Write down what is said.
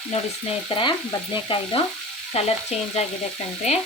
ನೋಡಿ ಸ್ನೇಹಿತರೆ, ಬದನೆಕಾಯ್ದು colour change ಆಗಿದೆ ಕಣ್ರಿ.